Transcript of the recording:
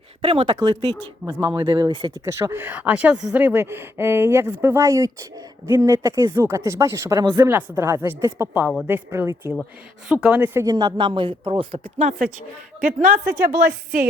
Прямо так летить. Ми з мамою дивилися тільки що. А зараз взрывы, як збивають, він не такий звук. А ти ж бачиш, що прямо земля содрогається, значить, десь попало, десь прилетіло. Сука, вони сьогодні над нами просто 15, 15 областей.